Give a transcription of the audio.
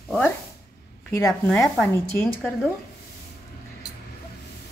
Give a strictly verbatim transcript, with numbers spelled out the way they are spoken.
और फिर आप नया पानी चेंज कर दो।